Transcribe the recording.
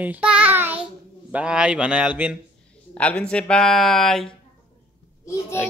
Bye. Bye भन Alvin. Alvin say bye. You.